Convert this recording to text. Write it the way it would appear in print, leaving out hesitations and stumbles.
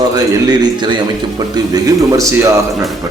LED திரை அமைக்கப்பட்டு வெகு விமர்சையாக நடைபெற்றது.